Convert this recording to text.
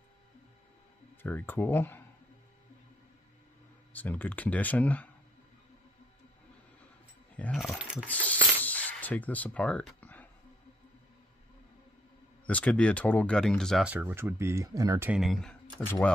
Very cool. It's in good condition. Yeah, let's take this apart. This could be a total gutting disaster, which would be entertaining as well.